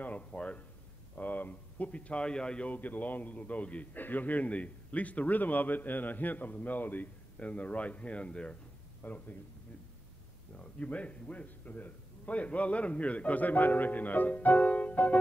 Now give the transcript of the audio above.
Part. Whoopie tie ya yo, get along little doggy. You'll hear at least the rhythm of it and a hint of the melody in the right hand there. I don't think, you may if you wish. Go ahead. Play it. Well, let them hear it because they might recognize it.